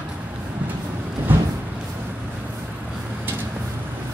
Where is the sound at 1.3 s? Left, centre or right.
Right.